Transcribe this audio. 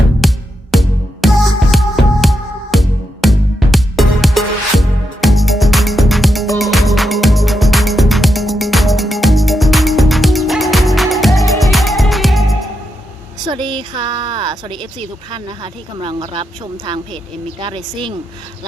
สวัสดีค่ะ สวัสดี FC ทุกท่านนะคะ ที่กำลังรับชมทางเพจ e m i c a Racing.